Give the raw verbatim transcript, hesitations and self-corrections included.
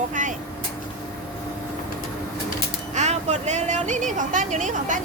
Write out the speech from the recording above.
ให้ อ้าวกดเร็วเร็วนี่นี่ของตั้นอยู่นี่ของตั้น。